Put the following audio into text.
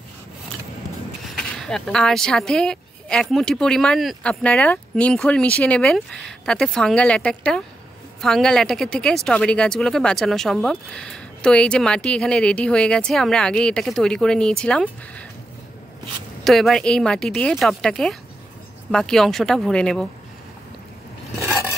আর সাথে এক মুঠি পরিমাণ আপনারা নিমখোল মিশিয়ে নেবেন, তাতে ফাঙ্গাল অ্যাটাকের থেকে স্ট্রবেরি গাছগুলোকে বাঁচানো সম্ভব। তো এই যে মাটি এখানে রেডি হয়ে গেছে, আমরা আগেই এটাকে তৈরি করে নিয়েছিলাম। তো এবার এই মাটি দিয়ে টবটাকে বাকি অংশটা ভরে নেব।